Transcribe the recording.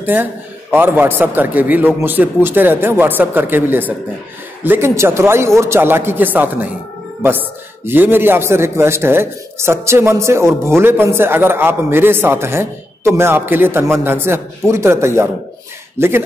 हैं और व्हाट्सएप करके भी लोग मुझसे पूछते रहते हैं, व्हाट्सएप करके भी ले सकते हैं, लेकिन चतुराई और चालाकी के साथ नहीं। बस ये मेरी आपसे रिक्वेस्ट है, सच्चे मन से और भोलेपन से अगर आप मेरे साथ हैं तो मैं आपके लिए तन मन धन से पूरी तरह तैयार हूं। लेकिन।